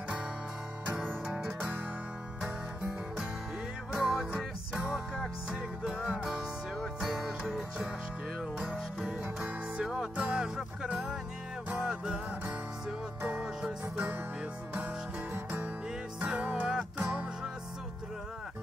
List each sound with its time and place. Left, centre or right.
1.2 s music: centre
3.9 s music: centre
13.4 s music: centre
15.3 s music: right